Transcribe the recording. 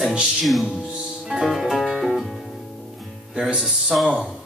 And shoes. There is a song.